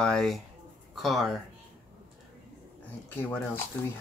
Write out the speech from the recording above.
By car. Okay, what else do we